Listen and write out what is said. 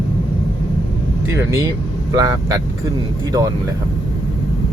ที่แบบนี้ปลากัดขึ้นที่ดอนหมดเลยครับ